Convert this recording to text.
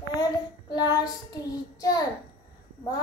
And class teacher.